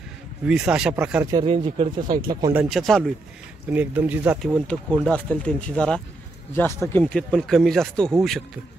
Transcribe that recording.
20 अशा प्रकारच्या रेंज इकडच्या साईडला खोंडांच्या चालू आहेत. पण एकदम जी जातीवंत खोंड असतील त्यांची जरा जास्त किमतीत, पण कमी जास्त होऊ शकतं.